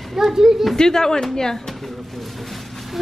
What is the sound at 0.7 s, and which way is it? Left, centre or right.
A woman's voice, centre.